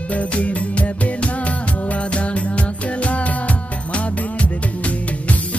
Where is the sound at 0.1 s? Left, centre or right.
Left.